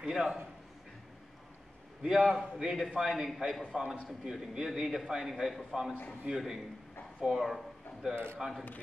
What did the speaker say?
You know, we are redefining high-performance computing. We are redefining high-performance computing for the content.